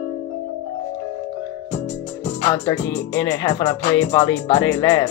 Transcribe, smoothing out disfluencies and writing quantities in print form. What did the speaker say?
I'm 13 and a half when I play volleyball, they laugh.